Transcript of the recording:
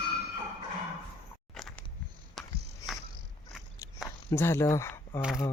झालं.